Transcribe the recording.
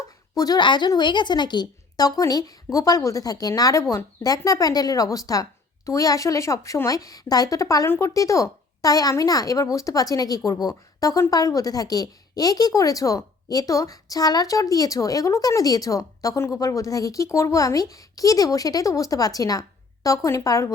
পুজোর আয়োজন হয়ে গেছে নাকি? তখনই গোপাল বলতে থাকে, না রে বোন, দেখ না প্যান্ডেলের অবস্থা। তুই আসলে সবসময় দায়িত্বটা পালন করতি তো, তাই আমি না এবার বুঝতে পারছি না কি করব। তখন পারুল বলতে থাকে, এ কি করেছো? এ তো ছালার চট দিয়েছো, এগুলো কেন দিয়েছো? তখন গোপাল বলতে থাকে, কি করব আমি, কি দেবো সেটাই তো বুঝতে পারছি না। তখনই পারুল।